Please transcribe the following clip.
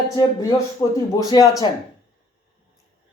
যাচ্ছে বৃহস্পতি বসে আছেন।